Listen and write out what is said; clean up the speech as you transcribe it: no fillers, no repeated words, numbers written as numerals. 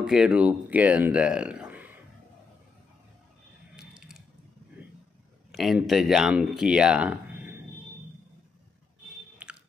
के रूप के अंदर इंतजाम किया।